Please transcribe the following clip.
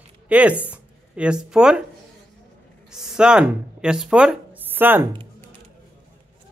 S, S for sun, S for sun.